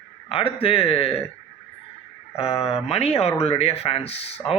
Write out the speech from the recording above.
அடுத்து மணி அவர்களுடைய ஃபேன்ஸ்.